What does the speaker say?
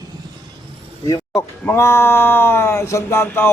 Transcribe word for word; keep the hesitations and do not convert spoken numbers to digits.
Yung Mga isang daan taon.